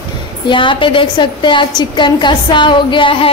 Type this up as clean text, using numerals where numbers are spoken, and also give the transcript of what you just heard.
यहाँ पे देख सकते हैं आप चिकन कस्सा हो गया है।